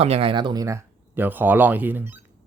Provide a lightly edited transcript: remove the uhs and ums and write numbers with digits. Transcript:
ทำยังไงนะตรงนี้นะ เดี๋ยวขอลองอีกทีหนึ่ง